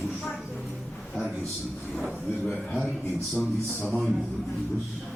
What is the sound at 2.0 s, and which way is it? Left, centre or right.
Speech, centre.